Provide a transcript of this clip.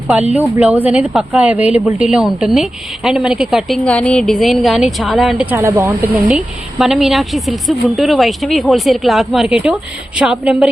పళ్ళు, బ్లౌజ్ అనేది పక్కా అవైలబిలిటీలో ఉంటుంది. అండ్ మనకి కటింగ్ కానీ డిజైన్ కానీ చాలా అంటే చాలా బాగుంటుందండి. మన Meenakshi silks, Guntur Vaishnavi wholesale cloth market, shop number.